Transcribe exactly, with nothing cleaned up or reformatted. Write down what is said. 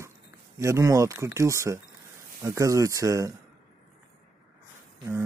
Я думал, открутился. Оказывается,